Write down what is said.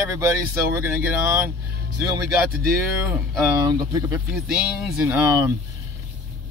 Everybody, so we're gonna get on, see what we got to do. Go pick up a few things and.